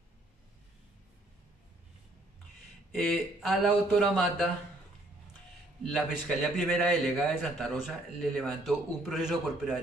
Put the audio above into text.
A la doctora Magda, la Fiscalía Primera Delegada de Santa Rosa le levantó un proceso por